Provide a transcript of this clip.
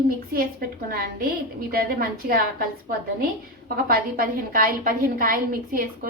Mixie వేసి పెట్టుకున్నా అండి. వీటైతే మంచిగా కలిసిపోద్దని ఒక 10-15 కాయలు, 15 కాయలు మిక్సీ వేసుకొని.